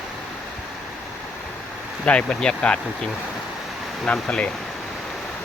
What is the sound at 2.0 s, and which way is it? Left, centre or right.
Speech, centre.